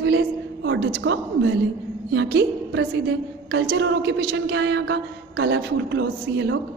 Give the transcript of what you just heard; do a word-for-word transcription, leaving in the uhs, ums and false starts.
Village और डिचको valley यहाँ की प्रसिद्ध है। कल्चर और ऑक्यूपेशन क्या है यहाँ का? कलरफुल क्लॉथ्स ये लोग।